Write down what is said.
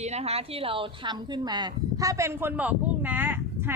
นะคะที่เราทำขึ้นมา ถ้าเป็นคนบ่อกุ้งนะใช้